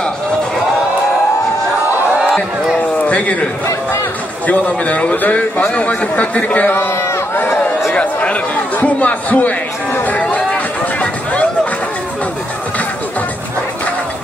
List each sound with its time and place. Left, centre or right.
3.1 s a man's voice: left
4.5 s a man's voice: left
6.7 s a man's voice: left
7.9 s a sound: left
8.7 s a man's voice: left
10.3 s a sound: left